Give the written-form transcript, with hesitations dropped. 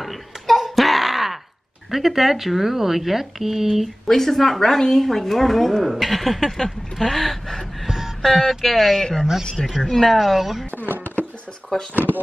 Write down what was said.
Ah! Look at that drool, yucky. At least it's not runny like normal. Okay. Throw that sticker. No. This is questionable.